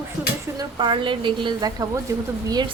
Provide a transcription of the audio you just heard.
সুন্দর সুন্দর পার্লের নেকলেস দেখাবো, যেহেতু বিয়ের।